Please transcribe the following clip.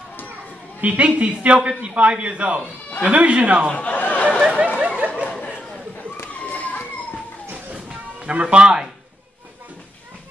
He thinks he's still 55 years old. Delusional. Number 5.